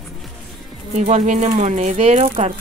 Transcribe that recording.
Igual viene monedero,